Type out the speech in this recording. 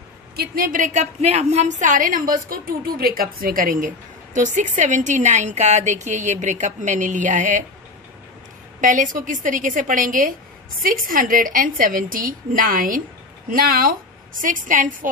कितने ब्रेकअप में हम सारे नंबर्स को 2 2 ब्रेकअप्स में करेंगे। तो 679 का देखिए ये ब्रेकअप मैंने लिया है। पहले इसको किस तरीके से पढ़ेंगे, 679। Now 6 and